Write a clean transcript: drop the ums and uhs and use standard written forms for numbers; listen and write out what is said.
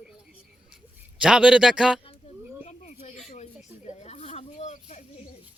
যাবের দেখা।